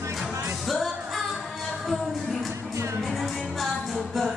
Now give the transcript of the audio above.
But I.